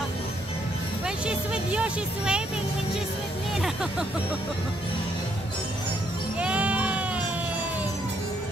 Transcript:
When she's with you, she's waving. When she's with me, no. Yay!